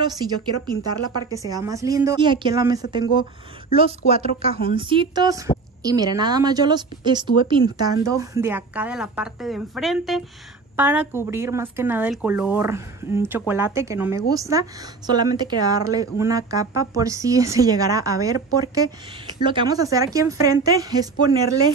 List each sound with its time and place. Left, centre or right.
0.0 s speech: centre
4.1 s a woman's voice: centre